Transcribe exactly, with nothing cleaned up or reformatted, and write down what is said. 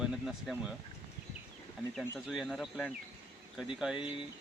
बनत नसल्यामुळं आणि त्यांचा जो येणारा प्लॅन्ट कधी काही.